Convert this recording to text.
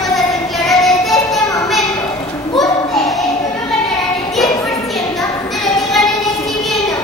Cosas en claro desde este momento. Ustedes solo ganarán el 10% de lo que ganen exhibiendo.